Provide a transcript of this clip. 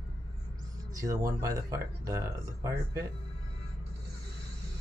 See the one by the fire pit?